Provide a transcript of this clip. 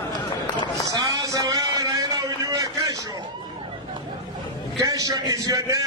Sasa wewe Raila ujue kesho, kesho is your day.